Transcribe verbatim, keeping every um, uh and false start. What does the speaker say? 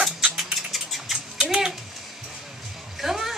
Come here. Come on.